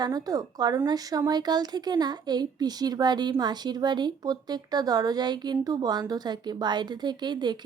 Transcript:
জানো তো, করোনার সময়কাল থেকে না এই পিসির বাড়ি মাসির বাড়ি প্রত্যেকটা দরজাই কিন্তু বন্ধ থাকে, বাইরে থেকেই দেখে।